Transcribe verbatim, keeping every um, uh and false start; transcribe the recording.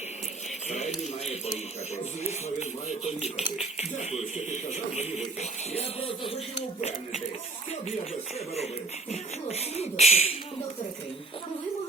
Фредді має поїхати. Звісно, він має поїхати. Дякую, що підказав мені вихід. Я просто хотів упевнитись. Що б я без тебе робив? Хлопці, ну досить. Докторе Крейн, ви